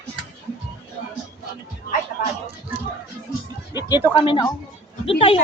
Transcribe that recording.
Ay, kabayo. Dito kami na oh. Doon tayo.